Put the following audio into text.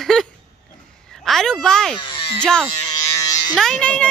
आरू bye, जाओ। नहीं नहीं।